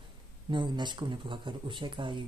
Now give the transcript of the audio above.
No, nasz główny bohater ucieka i